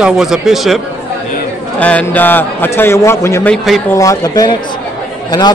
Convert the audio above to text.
Was a bishop, and I tell you what, when you meet people like the Bennetts and